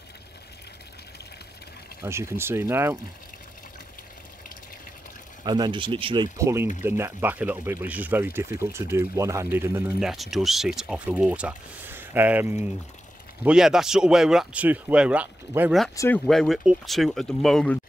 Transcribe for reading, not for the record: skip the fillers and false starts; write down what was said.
As you can see now. And then just literally pulling the net back a little bit, but it's just very difficult to do one-handed, and then the net does sit off the water. But yeah, that's sort of where we're up to at the moment.